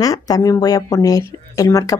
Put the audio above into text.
También voy a poner el marca.